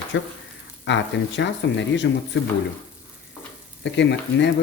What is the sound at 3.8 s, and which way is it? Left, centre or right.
Speech, left.